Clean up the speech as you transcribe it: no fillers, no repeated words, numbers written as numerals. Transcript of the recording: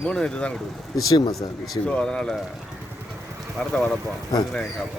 3 இதுதான் கொடுக்குது. நிச்சயமா சார், நிச்சயமா. ஸோ அதனால் மரத்தை வளர்ப்போம், மனிதநேயம் காப்போம்.